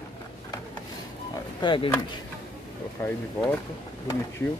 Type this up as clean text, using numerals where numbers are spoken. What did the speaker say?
Pega, hein, gente. Vou colocar aí de volta, bonitinho.